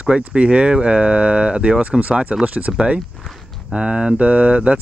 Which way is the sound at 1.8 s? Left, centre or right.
Right.